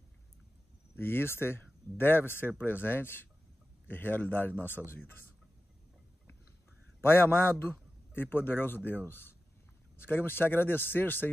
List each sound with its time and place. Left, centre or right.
0.9 s a man's voice: left
7.0 s a man's voice: left